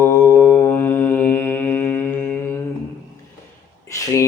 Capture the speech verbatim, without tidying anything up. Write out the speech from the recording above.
Shri.